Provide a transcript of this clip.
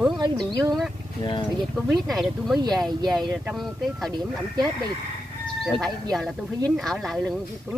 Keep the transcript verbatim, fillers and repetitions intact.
Mướn ở Bình Dương á. Yeah. Rồi dịch Covid này là tôi mới về, về rồi trong cái thời điểm là ông chết đi. Rồi phải giờ là tôi phải dính ở lại lần cũng.